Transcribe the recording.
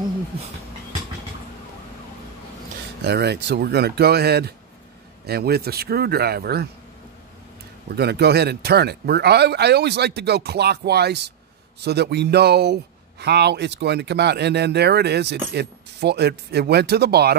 All right, so we're going to go ahead and with the screwdriver, we're going to go ahead and turn it. I always like to go clockwise so that we know how it's going to come out. And then there it is. It went to the bottom.